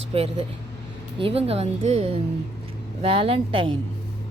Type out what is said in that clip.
போயிடுது. இவங்க வந்து வேலண்டைன்.